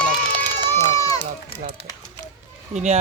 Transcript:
Clap clap clap. ഇനി.